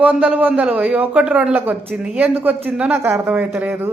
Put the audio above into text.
వందలు వందలు పోయి 1-2లకు వచ్చింది. ఎందుకు వచ్చిందో నాకు అర్థమైతలేదు.